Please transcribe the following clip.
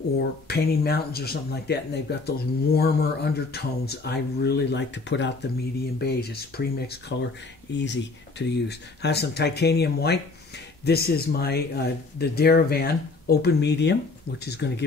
Or painting mountains or something like that, and they've got those warmer undertones, I really like to put out the medium beige. It's premixed color, easy to use. I have some titanium white. This is my the Derivan open medium, which is going to give